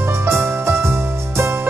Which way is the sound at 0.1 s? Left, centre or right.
Right.